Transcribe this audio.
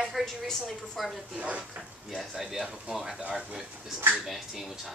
I heard you recently performed at the Arc. Yes, I did. I performed at the Arc with the school dance team, which I